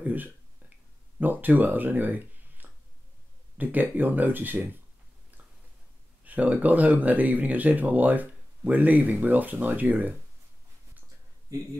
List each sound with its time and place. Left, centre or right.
0.0 s a sound: right
1.2 s speech: right
6.2 s speech: centre